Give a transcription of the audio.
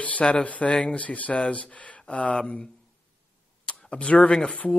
Set of things. He says, observing a fool.